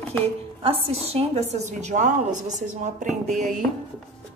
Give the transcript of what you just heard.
Porque assistindo essas videoaulas, vocês vão aprender aí.